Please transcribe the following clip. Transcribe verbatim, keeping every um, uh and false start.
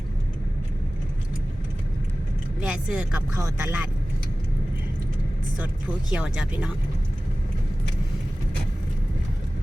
แวะซื้อกับข้าวตลาด สดภูเขียวจ้ะพี่น้อง